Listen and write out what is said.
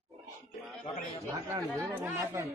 మాట్లాడండి, మాట్లాడండి.